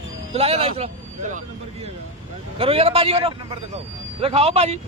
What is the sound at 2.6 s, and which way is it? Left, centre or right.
A man's voice, right.